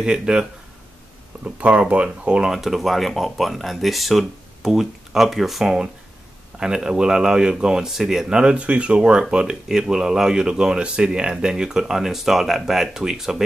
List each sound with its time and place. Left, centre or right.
0.0 s speech: centre